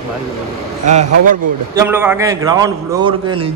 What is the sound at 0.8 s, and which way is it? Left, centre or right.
Speech, centre.